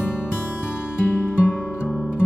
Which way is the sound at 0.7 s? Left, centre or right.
Left.